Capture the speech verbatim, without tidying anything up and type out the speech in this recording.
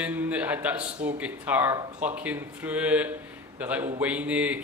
It had that slow guitar plucking through it, the little whiny.